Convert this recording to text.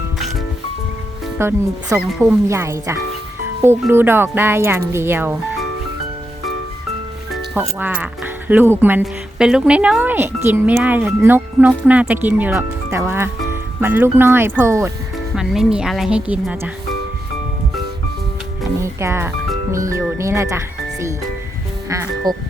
ต้นทรงพุ่มใหญ่จ้ะ ปลูกดูดอกได้อย่างเดียว เพราะว่าลูกมันเป็นลูกน้อยๆ กินไม่ได้จ้ะนกน่าจะกินอยู่หรอก แต่ว่ามันลูกน้อยโพด มันไม่มีอะไรให้กินนะจ๊ะ อันนี้ก็มีอยู่นี่แหละจ้ะ 4 5 6